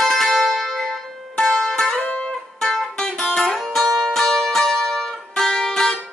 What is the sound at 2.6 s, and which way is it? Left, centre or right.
Music, centre.